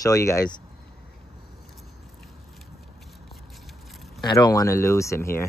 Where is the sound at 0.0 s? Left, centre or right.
Centre.